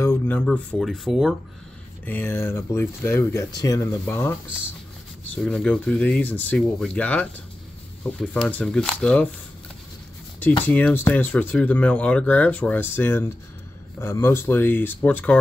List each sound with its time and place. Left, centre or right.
0.0 s speech: centre
10.7 s speech: centre